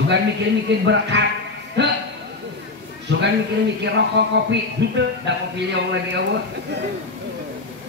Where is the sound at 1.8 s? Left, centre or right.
Right.